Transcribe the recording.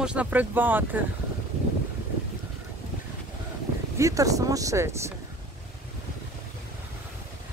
Можна придбати. Вітер сумасшедший.